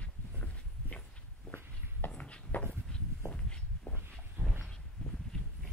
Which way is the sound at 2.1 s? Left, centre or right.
Left.